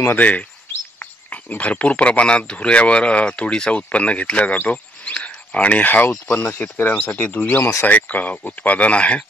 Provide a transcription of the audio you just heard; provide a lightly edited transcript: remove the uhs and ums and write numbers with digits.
मध्ये भरपूर प्रमाणात धुऱ्यावर तुरीचा उत्पन्न घेतला जातो आणि हा उत्पन्न शेतकऱ्यांसाठी दुय्यम असा एक उत्पादन आहे.